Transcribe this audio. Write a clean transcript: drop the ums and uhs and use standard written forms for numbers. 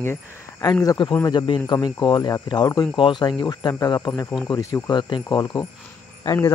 And आपके phone में जब भी इनकमिंग कॉल या फिर आउटगोइंग कॉल्स आएंगे उस टाइम पे अगर आप अपने फ़ोन को रिसीव करते हैं कॉल को, एंड।